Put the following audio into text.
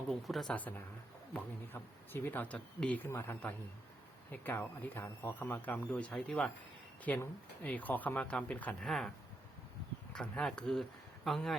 รุงพุทธศาสนาบอกอย่างนี้ครับ ชีวิตเราจะดีขึ้นมาทันตาเห็น ให้กล่าวอธิษฐานขอขมากรรมโดยใช้ที่ว่าเทียนขอขมากรรมเป็นขันธ์ห้า ขันธ์ห้าคือเอาง่าย